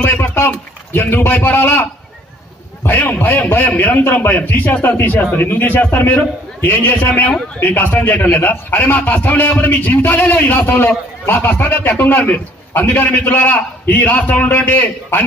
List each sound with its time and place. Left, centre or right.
0.0 s a man's voice: left